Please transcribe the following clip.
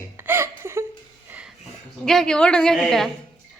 घ्या की, ओढून घ्या की त्या.